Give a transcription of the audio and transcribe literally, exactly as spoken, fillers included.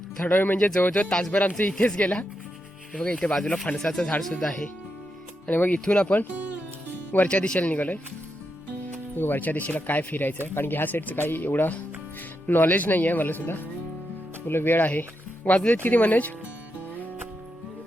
थोडा वेळ म्हणजे जवळजवळ तासभर आमचं इथेच गेला. हे बघा, इथे बाजूला फणसाचं झाड सुद्धा आहे. आणि मग इथून आपण वरच्या दिशेला निघालोय. वरच्या दिशेला काय फिरायचं आहे, कारण की ह्या साईडचं काही एवढा नॉलेज नाही आहे मला सुद्धा. मला वेळ आहे. वाजलेत किती मनोज?